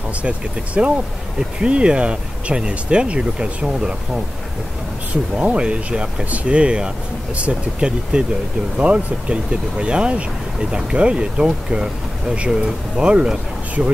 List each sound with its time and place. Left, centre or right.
0.2 s speech: right
5.3 s speech: right